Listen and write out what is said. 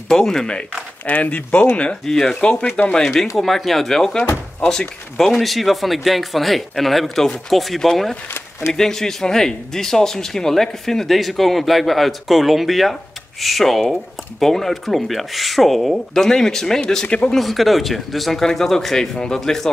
Bonen mee. En die bonen, die koop ik dan bij een winkel, maakt niet uit welke. Als ik bonen zie waarvan ik denk van, hé, en dan heb ik het over koffiebonen. En ik denk zoiets van, hé, die zal ze misschien wel lekker vinden. Deze komen blijkbaar uit Colombia. Zo, bonen uit Colombia. Zo. Dan neem ik ze mee, dus ik heb ook nog een cadeautje. Dus dan kan ik dat ook geven, want dat ligt al.